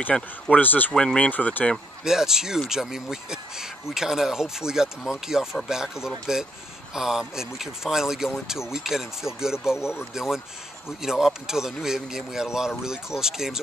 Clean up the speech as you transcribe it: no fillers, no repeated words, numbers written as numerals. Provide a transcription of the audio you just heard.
Weekend. What does this win mean for the team? Yeah, it's huge. I mean, we kind of hopefully got the monkey off our back a little bit, and we can finally go into a weekend and feel good about what we're doing. You know, up until the New Haven game, we had a lot of really close games.